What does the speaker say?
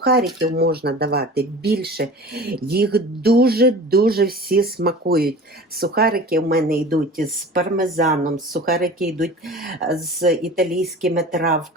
Сухариків можна давати більше, їх дуже-дуже всі смакують. Сухарики в мене йдуть з пармезаном, сухарики йдуть з італійськими травками.